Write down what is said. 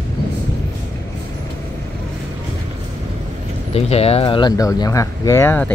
Tiến sẽ lên đường nha ha, ghé.